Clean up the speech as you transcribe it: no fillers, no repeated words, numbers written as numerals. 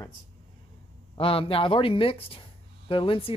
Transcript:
Now I've already mixed the linseed